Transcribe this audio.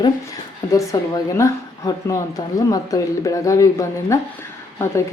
ಅದ್ರ ಸಲುವಾಗಿನ ಹೊಟ್ನು ಅಂತಂದ್ಲು. ಮತ್ತು ಇಲ್ಲಿ ಬೆಳಗಾವಿಗೆ ಬಂದಿಂದ ಮತ್ತು.